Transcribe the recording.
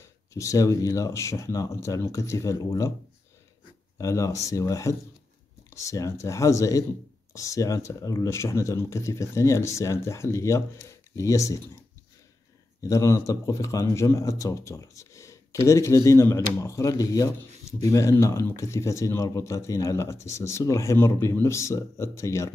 تساوي إلى الشحنة نتاع المكثفة الأولى على C1 السعة نتاعها زائد السعة نتاع ولا الشحنة تاع المكثفة الثانية على السعة نتاعها اللي هي C2. إذا رانا نطبقو في قانون جمع التوترات. كذلك لدينا معلومة أخرى اللي هي بما أن المكثفتين مربوطتين على التسلسل راح يمر بهم نفس التيار.